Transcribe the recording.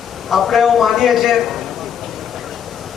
આપણે એવું માનીએ છીએ.